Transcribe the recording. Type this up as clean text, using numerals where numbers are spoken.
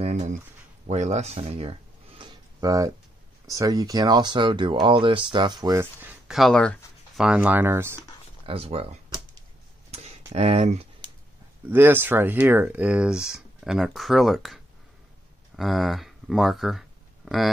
In way less than a year. But so you can also do all this stuff with color fineliners as well. And this right here is an acrylic marker.